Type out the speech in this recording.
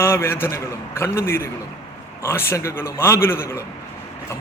വേദനകളും കണ്ണുനീരുകളും ആശങ്കകളും ആകുലതകളും.